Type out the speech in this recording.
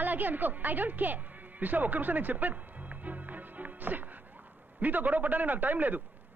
అలాగే అనుకో, I don't care. Nisha, ఒక్క నిమిషం, నేను చెప్పేది. నీతో గొడవ పడ్డానికి నాకు టైం లేదు.